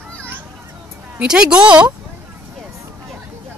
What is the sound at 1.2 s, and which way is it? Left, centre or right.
Speech, centre.